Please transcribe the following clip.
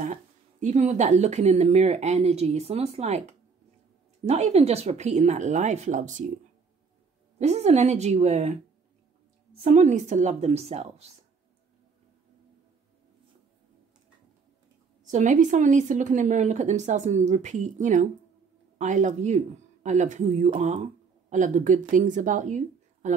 Even with that looking in the mirror energy, it's almost like not even just repeating that life loves you. This is an energy where someone needs to love themselves. So maybe someone needs to look in the mirror and look at themselves and repeat, you know, I love you. I love who you are. I love the good things about you. I love